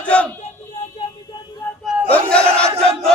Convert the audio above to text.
దొంగల రాజ్యం.